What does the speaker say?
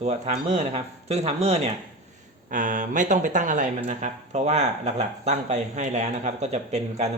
ตัว timer นะครับ ซึ่ง timer เนี่ย ไม่ต้องไปตั้งอะไรมันนะครับ เพราะว่าหลักๆตั้งไปให้แล้วนะครับ ก็จะเป็นการ